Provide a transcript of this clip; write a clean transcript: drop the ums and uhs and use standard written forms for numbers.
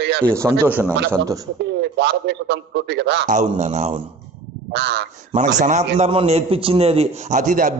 సంతోషం నాన్న, సంతోషం. భారతదేశ సంస్కృతి కదా. అవును నాన్న, అవును. మనకు సనాతన ధర్మం నేర్పించింది అది. అతిథి.